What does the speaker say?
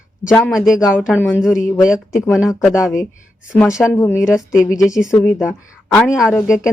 ज्यामध्ये गावठाण मंजुरी, वैयक्तिक वनहक्क दावे, स्मशानभूमी, रस्ते, विजेची सुविधा आणि आरोग्य.